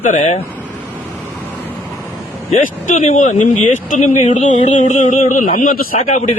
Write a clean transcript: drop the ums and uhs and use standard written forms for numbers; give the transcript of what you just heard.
ಎಷ್ಟು ನೀವು ನಿಮ್ಗೆ ಹಿಡಿದು ಹಿಡಿದು ಹಿಡಿದು ಹಿಡಿದು ಹಿಡಿದು ನಮ್ಗಂತೂ ಸಾಕಾಗ್ಬಿಟ್ಟಿದೆ.